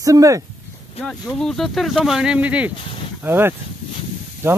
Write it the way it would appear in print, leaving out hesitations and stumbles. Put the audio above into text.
Bey. Ya yolu uzatırız ama önemli değil. Evet.